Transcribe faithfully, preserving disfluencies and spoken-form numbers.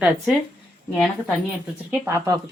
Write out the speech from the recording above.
ஆச்சு. இங்கே எனக்கு தண்ணி எடுத்து வச்சிருக்கேன், பாப்பாவுக்கு.